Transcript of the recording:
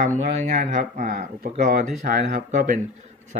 ทำก็ง่ายๆนะครับอุปกรณ์ที่ใช้นะครับก็เป็น